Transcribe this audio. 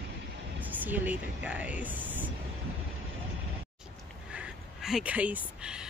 So, see you later, guys. Hi guys.